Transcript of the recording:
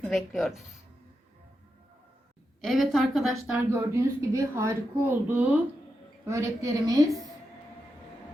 Bekliyoruz. Evet arkadaşlar, gördüğünüz gibi harika oldu böreklerimiz.